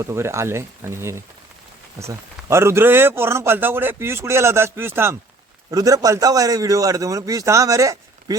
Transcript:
वगैरे आलंय आणि हे असं. अरे रुद्र, हे पोरांना पलताव कुठे? पियुष कुठे गेला होतास? पियुष थांब. रुद्र पलताव काय रे, व्हिडिओ काढतो म्हणून. पियुष थांब. अरे. पियुष.